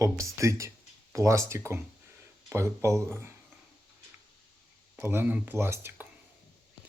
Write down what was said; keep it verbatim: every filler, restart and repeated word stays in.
Побздить пластиком, пал- пал- паленим пластиком.